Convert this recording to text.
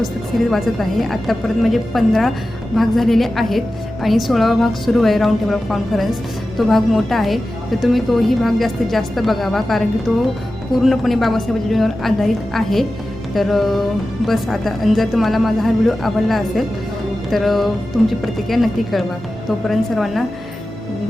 पुस्तक सिरीज वाचत आहे. आत्तापर्यंत म्हणजे 15 भाग झालेले आहेत आणि 16वा भाग सुरू आहे, round table of conference. तो भाग मोठा आहे, तर तुम्ही तोही भाग जास्तीत जास्त बघावा, कारण की तो पूर्णपणे बाबासाहेबांच्या जीवनावर आधारित आहे. तर बस आता, आणि जर तुम्हाला माझा हा व्हिडिओ आवडला असेल तर तुमची प्रतिक्रिया नक्की कळवा. तोपर्यंत सर्वांना.